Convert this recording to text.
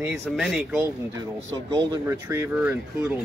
He's a mini Goldendoodle, so Golden Retriever and Poodle